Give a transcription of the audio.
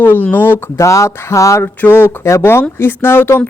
নখ, দাঁত, হাড়, চোখ এবং স্নায়ুতন্ত্র।